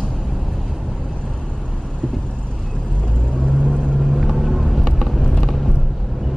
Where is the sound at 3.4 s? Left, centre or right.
Left.